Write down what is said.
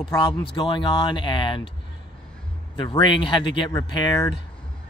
Problems going on, and the ring had to get repaired.